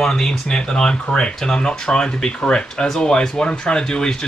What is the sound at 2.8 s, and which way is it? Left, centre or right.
Speech, centre.